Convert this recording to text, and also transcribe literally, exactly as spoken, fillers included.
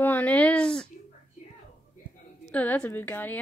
One is, oh, that's a Bugatti.